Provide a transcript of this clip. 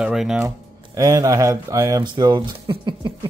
Right now, and I am still.